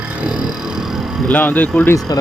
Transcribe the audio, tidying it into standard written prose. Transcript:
இதெல்லாம் வந்து கூல்ட்ரிங்க்ஸ் கடை.